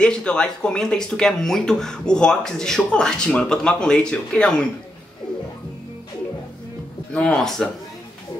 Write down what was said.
Deixa teu like, comenta aí se tu quer muito o Rox de chocolate, mano, pra tomar com leite. Eu queria muito. Nossa.